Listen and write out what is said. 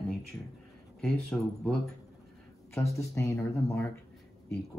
Nature. Okay, so book plus the stain or the mark equals.